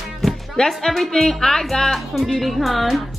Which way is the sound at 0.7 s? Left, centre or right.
Centre.